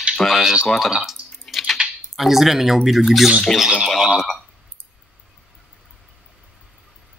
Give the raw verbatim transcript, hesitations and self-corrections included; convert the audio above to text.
По экватору. Они зря меня убили, дебилы. Много.